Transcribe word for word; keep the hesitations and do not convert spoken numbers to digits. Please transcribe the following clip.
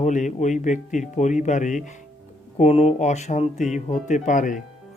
তাহলে ওই ব্যক্তির পরিবারে কোনো অশান্তি হতে পারে।